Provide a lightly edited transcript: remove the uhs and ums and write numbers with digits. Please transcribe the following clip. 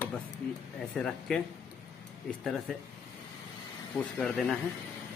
तो बस ऐसे रख के इस तरह से पुश कर देना है।